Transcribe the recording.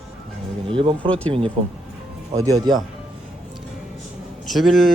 여기는 일본 프로팀 유니폼. 어디야? 주빌.